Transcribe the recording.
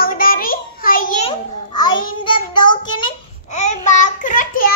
කවුරු හරි හයියෙන් අයින්ද ඩෝ කෙනෙක් බාක්‍රෝ.